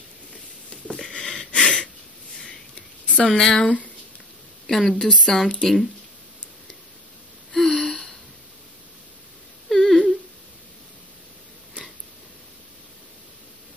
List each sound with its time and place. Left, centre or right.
1.1 s a sound: left
3.3 s speech: centre
3.5 s speech: left
4.6 s speech: centre
7.5 s gasp: centre
9.7 s humming: centre